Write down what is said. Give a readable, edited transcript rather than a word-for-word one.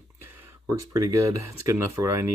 Works pretty good. It's good enough for what I need.